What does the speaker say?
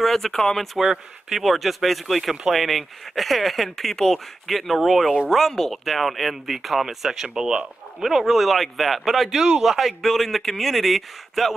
Threads of comments where people are just basically complaining and people getting a royal rumble down in the comment section below. We don't really like that, but I do like building the community that